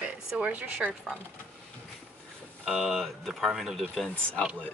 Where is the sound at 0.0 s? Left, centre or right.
Right.